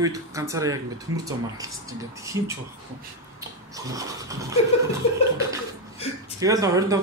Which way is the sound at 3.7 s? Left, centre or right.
Centre.